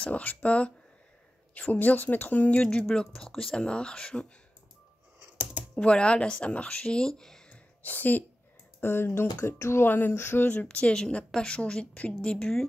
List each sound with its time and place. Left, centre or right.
0.0 s a woman's voice: left
5.4 s computer keyboard: right
5.8 s a woman's voice: left
7.8 s a woman's voice: left
8.8 s speech: left
9.8 s speech: left
10.5 s a woman's voice: left